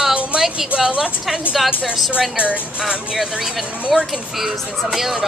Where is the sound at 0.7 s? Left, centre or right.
Right.